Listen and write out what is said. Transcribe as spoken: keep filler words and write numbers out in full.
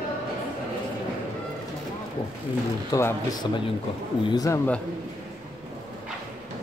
Indulunk tovább, visszamegyünk a új üzembe.